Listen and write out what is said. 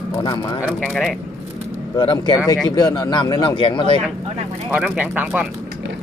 เอาน้ำมา เอาน้ำแข็งก็ได้ เออน้ำแข็งใส่คลิปเรื่องเอาน้ำในน้ำแข็งมาใส่ เอาหนังมาได้ เอาน้ำแข็งสามก้อน